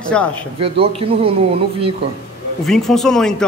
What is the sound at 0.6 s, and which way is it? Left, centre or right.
Speech, right.